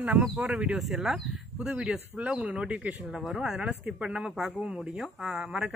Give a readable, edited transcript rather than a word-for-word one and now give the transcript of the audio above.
நம்ம போடுற வீடியோஸ் எல்லாம் புது வீடியோஸ் ஃபுல்லாக உங்களுக்கு நோட்டிஃபிகேஷனில் வரும். அதனால் ஸ்கிப் பண்ணாமல் பார்க்கவும் முடியும். மறக்காம.